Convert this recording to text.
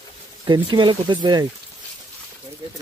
ಕನ್ಕಿ ಮೇಲೆ ಕೂತೈತಿ ಭಯ.